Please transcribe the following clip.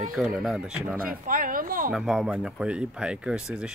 Acre lawm na tam sim no na. Nag hmo mas nyuam qhuav 100 acre xwb.